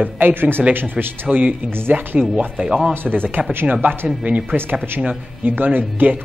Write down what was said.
We have 8 drink selections which tell you exactly what they are. So there's a cappuccino button. When you press cappuccino, you're going to get